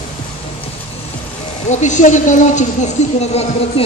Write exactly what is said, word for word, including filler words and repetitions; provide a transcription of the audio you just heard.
Вот еще один талончик на скидку на двадцать процентов.